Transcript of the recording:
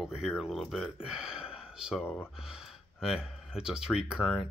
Over here a little bit. So it's a 3 current.